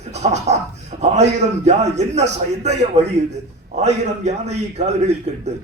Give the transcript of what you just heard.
1000 என்னைய வழி இது? 1000 யானையை கால்களில் கண்டு.